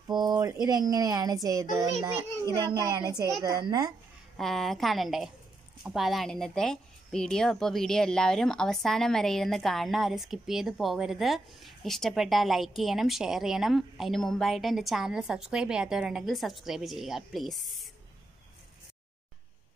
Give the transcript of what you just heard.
അപ്പോൾ ഇതെങ്ങനെയാണ് ചെയ്തതെന്ന് കാണണ്ടേ? അപ്പോൾ അതാണ് ഇന്നത്തെ വീഡിയോ. അപ്പോൾ വീഡിയോ എല്ലാവരും അവസാനം വരെ ഇരുന്ന് കാണണം, ആരും സ്കിപ്പ് ചെയ്ത് പോകരുത്. ഇഷ്ടപ്പെട്ടാൽ ലൈക്ക് ചെയ്യണം, ഷെയർ ചെയ്യണം. അതിന് മുമ്പായിട്ട് എന്റെ ചാനൽ സബ്സ്ക്രൈബ് ചെയ്യാത്തവരുണ്ടെങ്കിൽ സബ്സ്ക്രൈബ് ചെയ്യുക പ്ലീസ്.